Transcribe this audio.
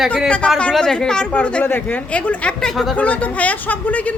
দেখেন, এই পাড়গুলো দেখেন, একটু পাড়গুলো দেখেন। এগুলো একটা একটু খুলো তো ভাইয়া, সবগুলোই কিন্তু।